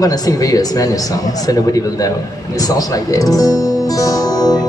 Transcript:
Gonna sing for you a Spanish song so nobody will know. It sounds like this.